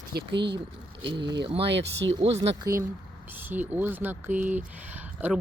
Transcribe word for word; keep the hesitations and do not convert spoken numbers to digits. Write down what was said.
Який е, має всі ознаки, всі ознаки.